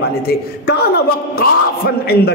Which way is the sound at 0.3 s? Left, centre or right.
Left.